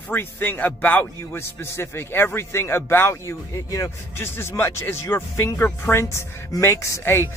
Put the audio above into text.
Everything about you is specific. Everything about you, just as much as your fingerprint makes a